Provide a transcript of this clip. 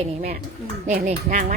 นี่แม่ นี่ นี่ ย่างมา